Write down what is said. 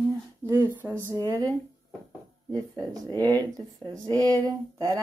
De fazer, de fazer, de fazer.